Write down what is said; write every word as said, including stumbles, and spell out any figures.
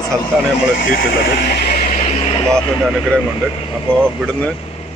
സ്ഥലത്താണ് നമ്മൾ എത്തിയിട്ടുള്ളത്, അള്ളാഹുവിന്റെ അനുഗ്രഹം കൊണ്ട്. അപ്പോൾ ഇവിടുന്ന്.